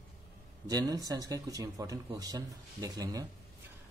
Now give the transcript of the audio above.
General science का कुछ important question देख लेंगे।